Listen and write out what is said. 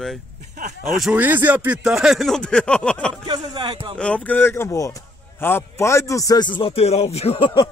Velho. O juiz ia apitar e não deu. Só porque o Zezé reclamou. Não, porque ele reclamou. Rapaz do céu, esses lateral, viu?